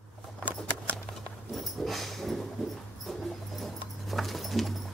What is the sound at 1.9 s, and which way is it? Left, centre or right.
Dog, centre.